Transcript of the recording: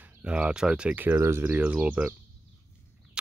Try to take care of those videos a little bit.